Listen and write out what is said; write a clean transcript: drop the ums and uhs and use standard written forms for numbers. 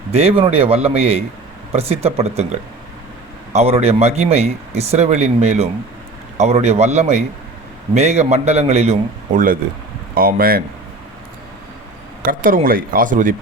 தேவனுடைய வல்லமையை பிரசித்தப்படுத்துங்கள். அவருடைய மகிமை இஸ்ரவேலின் மேலும் அவருடைய வல்லமை மேக மண்டலங்களிலும் உள்ளது. ஆமென். கர்த்தர் உங்களை ஆசீர்வதிப்பார்.